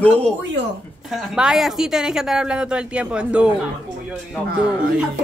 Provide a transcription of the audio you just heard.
No. Vaya, sí tenés que andar hablando todo el tiempo. No. No.